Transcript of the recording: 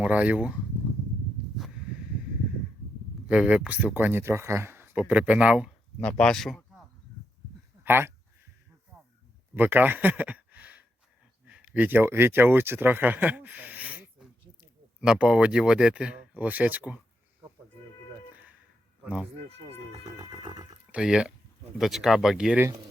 Мураєву. Випустив коні трохи, поприпинав на пашу. Га? Бика. Вітя учить трохи на поводі водити лошичку. Ну. То є дочка Багірі.